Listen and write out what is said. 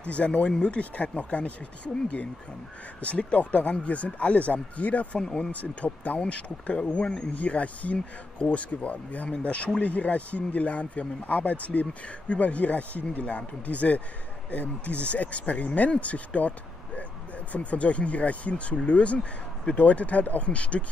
Dieser neuen Möglichkeit noch gar nicht richtig umgehen können. Das liegt auch daran, wir sind allesamt, jeder von uns in Top-Down-Strukturen, in Hierarchien groß geworden. Wir haben in der Schule Hierarchien gelernt, wir haben im Arbeitsleben überall Hierarchien gelernt. Und dieses Experiment, sich dort von solchen Hierarchien zu lösen, bedeutet halt auch ein Stückchen